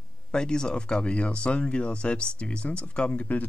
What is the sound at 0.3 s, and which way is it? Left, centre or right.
Speech, centre.